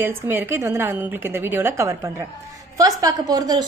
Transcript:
கேர்ள்ஸ்க்குமே இருக்கு. இது வந்து நான் உங்களுக்கு இந்த வீடியோல கவர் பண்றேன். ஃபர்ஸ்ட் பார்க்க போறது ஒரு